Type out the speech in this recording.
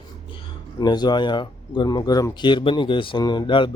અને જો અહીંયા ગરમ ગરમ ખીર બની ગઈ છે અને દાળ.